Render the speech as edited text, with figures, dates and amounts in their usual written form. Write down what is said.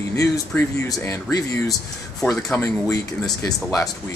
News, previews, and reviews for the coming week, in this case the last week.